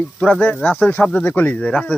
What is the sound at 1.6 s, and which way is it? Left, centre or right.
Speech, centre.